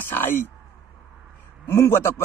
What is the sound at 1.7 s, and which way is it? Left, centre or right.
Speech, left.